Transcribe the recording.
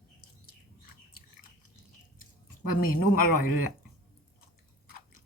บะหมี่นุ่มอร่อยเลยอะ